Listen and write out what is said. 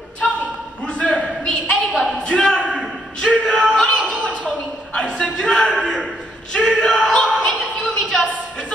Tony. Who's there? Me, anybody. Get out of here! Gino! What are you doing, Tony? I said get out of here! Gino! Look, maybe if you and me just... It's